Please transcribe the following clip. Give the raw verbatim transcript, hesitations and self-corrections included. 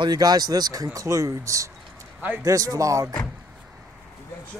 Well, you guys, this concludes this vlog.